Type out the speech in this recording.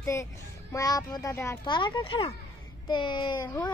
تے میں آپ ودا دیہاڑ پارک کھڑا۔ تے ہݨ۔